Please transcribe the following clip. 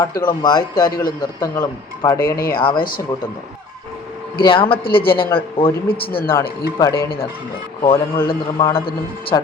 പാട്ടുകളും വായ്ത്താരികളും നൃത്തങ്ങളും പടയണിയെ ആവേശം കൂട്ടുന്നു. ഗ്രാമത്തിലെ ജനങ്ങൾ ഒരുമിച്ച് നിന്നാണ് ഈ പടയണി നടത്തുന്നത്. കോലങ്ങളുടെ നിർമ്മാണത്തിനും.